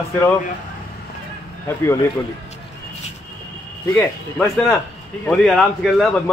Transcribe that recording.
मस्त रहो, happy Holi, happy Holi. ठीक है, मस्त है ना? होली आराम से खेलना, बदमाश।